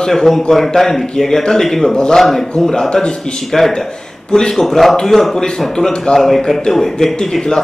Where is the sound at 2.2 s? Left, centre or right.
Centre.